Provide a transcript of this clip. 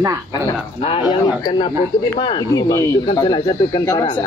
Nah, yang ikan apa itu di mana? Begini, itu kan salah satu ikan parang.